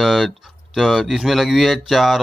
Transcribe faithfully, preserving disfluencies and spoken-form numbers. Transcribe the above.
तो इसमें लगी हुई है चार।